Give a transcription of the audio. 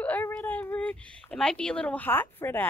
Or whatever. It might be a little hot for that.